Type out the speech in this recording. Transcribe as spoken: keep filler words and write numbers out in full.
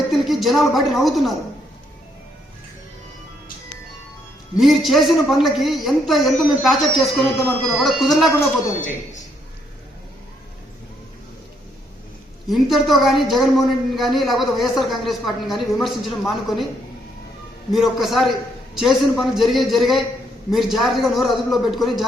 వ్యక్తులకి జనాలు బయట నవ్వుతున్నారు. మీరు చేసిన పనులకి ఎంత ఎంత మేము ప్యాచప్ చేసుకునేద్దాం అనుకున్నా కూడా కుదరలేకుండా పోతుంది. ఇంతటితో కానీ జగన్మోహన్ రెడ్డిని కానీ లేకపోతే వైఎస్ఆర్ కాంగ్రెస్ పార్టీని కానీ విమర్శించడం మానుకొని మీరు ఒక్కసారి చేసిన పనులు జరిగాయి జరిగాయి, మీరు జాగ్రత్తగా నోరు అదుపులో పెట్టుకొని.